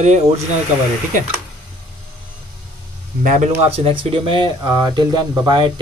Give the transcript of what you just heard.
ये original cover है, ठीक है। मैं मिलूंगा आपसे नेक्स्ट वीडियो में। Till then bye bye.